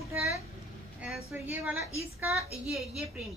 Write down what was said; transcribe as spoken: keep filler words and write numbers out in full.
है सो ये वाला, इसका ये ये प्रिंट।